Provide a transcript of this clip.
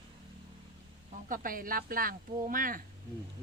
ของก็ไปรับล่างปูมา อืม